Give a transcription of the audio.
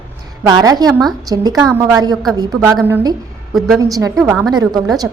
వారాహి అమ్మ చండికా అమ్మవారి యొక్క వీపు భాగం నుండి ఉద్భవించినట్టు వామన రూపంలో.